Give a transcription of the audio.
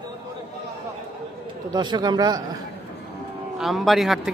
তো দর্শক, আমরা আমবাড়ি হাট থেকে।